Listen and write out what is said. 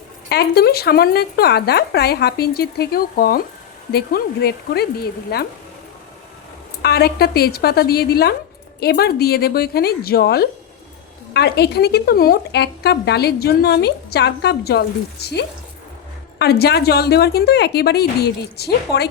একদমই সামান্য একটু আদা, প্রায় হাফ ইঞ্চির থেকেও কম, দেখুন গ্রেট করে দিয়ে দিলাম। আর একটা তেজপাতা দিয়ে দিলাম। এবার দিয়ে দেবো এখানে জল। আর এখানে কিন্তু মোট 1 কাপ ডালের জন্য আমি 4 কাপ জল দিচ্ছি। আর যা জল দেওয়ার কিন্তু একেবারেই দিয়ে দিচ্ছি, পরে।